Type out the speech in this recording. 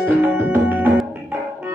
(no speech)